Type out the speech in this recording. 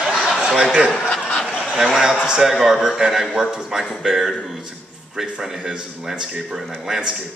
So I did. And I went out to Sag Harbor, and I worked with Michael Baird, who's a great friend of his, who's a landscaper, and I landscaped.